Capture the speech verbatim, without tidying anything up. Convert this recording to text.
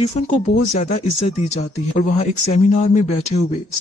Stephen को बहुत ज्यादा इज्जत दी जाती है और वहाँ एक सेमिनार में बैठे हुए।